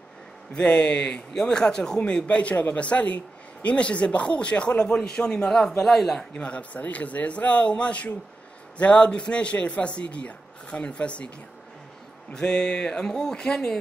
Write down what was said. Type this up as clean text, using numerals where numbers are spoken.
ויום אחד שלחו מבית של הבבא סאלי, אם יש איזה בחור שיכול לבוא לישון עם הרב בלילה, אם הרב צריך איזה עזרה או משהו, זה היה עוד לפני שאלפסי הגיע, חכם אלפסי הגיע. ואמרו, כן.